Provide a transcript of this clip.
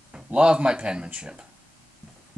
Love my penmanship.